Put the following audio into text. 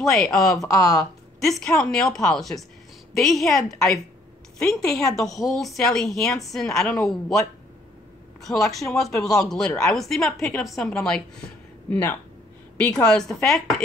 Of discount nail polishes. They had, I think they had the whole Sally Hansen, I don't know what collection it was, but it was all glitter. I was thinking about picking up some, but I'm like, no. Because the fact